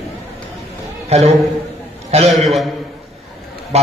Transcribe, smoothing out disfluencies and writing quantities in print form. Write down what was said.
Hello, hello everyone.